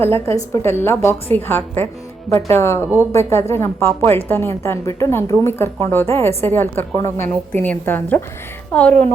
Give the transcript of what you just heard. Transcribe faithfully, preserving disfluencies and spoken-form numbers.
ಎಲ್ಲ ಕಲಿಸ್ಬಿಟ್ಟು ಎಲ್ಲ ಬಾಕ್ಸಿಗೆ ಹಾಕಿದೆ. ಬಟ್ ಹೋಗ್ಬೇಕಾದ್ರೆ ನಮ್ಮ ಪಾಪು ಅಳ್ತಾನೆ ಅಂತ ಅಂದ್ಬಿಟ್ಟು ನಾನು ರೂಮಿಗೆ ಕರ್ಕೊಂಡು ಹೋದೆ. ಸರಿ, ಅಲ್ಲಿ ಕರ್ಕೊಂಡೋಗಿ ನಾನು ಹೋಗ್ತೀನಿ ಅಂತ ಅಂದರು ಅವರು.